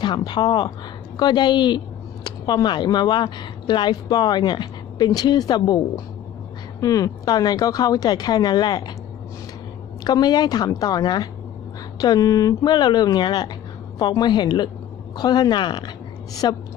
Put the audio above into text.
ถามพ่อ ก็ได้ ความหมายมาว่า Lifebuoy เนี่ยเป็นชื่อสบู่ ตอนนั้นก็เข้าใจแค่นั้นแหละ ก็ไม่ได้ถามต่อนะ จนเมื่อเร็วๆนี้แหละ ฟอกมาเห็นโฆษณา